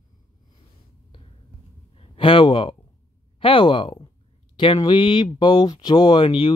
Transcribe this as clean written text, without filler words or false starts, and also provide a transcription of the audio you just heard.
Hello. Hello. Can we both join you?